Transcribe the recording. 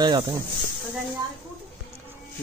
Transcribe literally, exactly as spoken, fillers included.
जाते हैं।